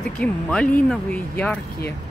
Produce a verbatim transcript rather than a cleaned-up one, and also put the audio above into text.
Такие малиновые, яркие.